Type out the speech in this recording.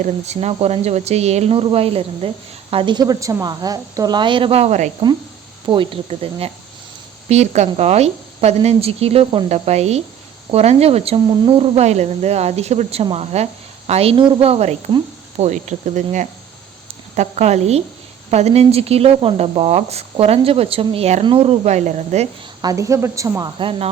இருந்துச்சுன்னா குறைஞ்சபட்சம் 700 ரூபாயிலிருந்து அதிகபட்சமாக 900 ரூபாய் வரைக்கும் போயிட்டுருக்குதுங்க. பீர்க்கங்காய் 15 கிலோ கொண்ட பை குறைஞ்சபட்சம் 300 ரூபாயிலிருந்து அதிகபட்சமாக 500 ரூபாய் வரைக்கும் போயிட்டுருக்குதுங்க. தக்காளி 15 கிலோ கொண்ட பாக்ஸ் குறைஞ்சபட்சம் 200 ரூபாயிலிருந்து அதிகபட்சமாக.